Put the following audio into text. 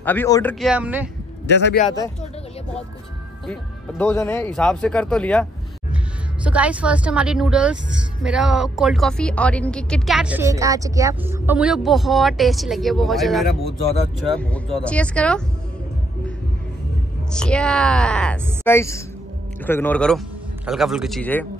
अभी ऑर्डर किया हमने, जैसा भी आता है। ऑर्डर कर लिया बहुत कुछ। दो जने हिसाब से कर तो लिया। So guys first हमारी नूडल्स, मेरा कोल्ड कॉफी और इनकी KitKat shake आ चुकी है और मुझे बहुत टेस्टी लगी है, बहुत ज़्यादा। भाई, मेरा बहुत ज़्यादा अच्छा है, बहुत ज़्यादा। चीयर्स करो। चीयर्स। गाइस इसको इग्नोर करो, हल्का फुल्की चीज़ है।